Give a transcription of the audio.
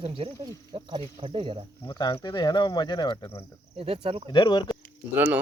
समजे रे तरी खाली खड्डे आहे जरा. मग सांगते तर ह्या ना मजा नाही वाटत म्हणतात. ए, धर चालू कर. धर वर. मित्रांनो.